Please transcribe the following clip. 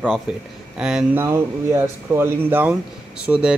Profit. And now we are scrolling down so that